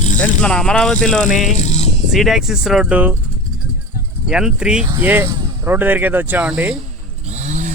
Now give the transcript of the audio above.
Friends, మన అమరావతిలోని seed axis road N3A road దగ్గరికి అయితే వచ్చామండి.